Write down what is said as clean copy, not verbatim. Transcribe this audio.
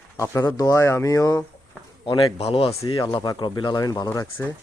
আপনাদের দোয়ায় আমিও অনেক ভালো আছি। আল্লাহ পাক রব্বিল আলামিন ভালো রাখছে।